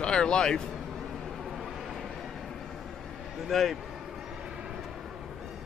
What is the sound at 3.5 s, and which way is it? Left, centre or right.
Speech, centre.